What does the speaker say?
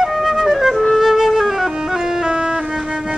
(no speech)